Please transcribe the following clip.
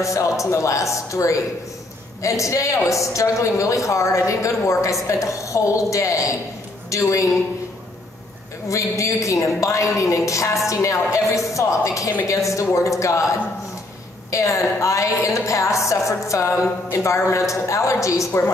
Felt in the last three. And today I was struggling really hard. I didn't go to work. I spent the whole day doing rebuking and binding and casting out every thought that came against the Word of God. And I, in the past, suffered from environmental allergies where my